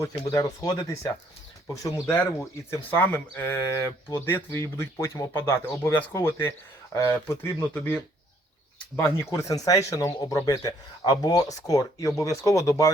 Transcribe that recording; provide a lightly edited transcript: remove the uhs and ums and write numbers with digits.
Потім буде розходитися по всьому дереву, і цим самим плоди твої будуть потім опадати. Обов'язково потрібно тобі Магнікур Сенсейшеном обробити або Скор. І обов'язково додати.